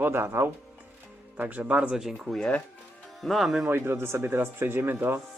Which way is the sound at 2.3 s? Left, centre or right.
Centre.